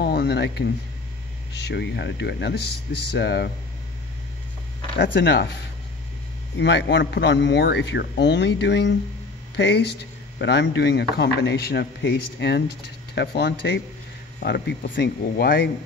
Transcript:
And then I can show you how to do it. Now that's enough. You might want to put on more if you're only doing paste, but I'm doing a combination of paste and Teflon tape. A lot of people think, well, why